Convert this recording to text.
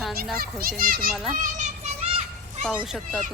छान दाखवते मी तुम्हाला, पाहू शकता.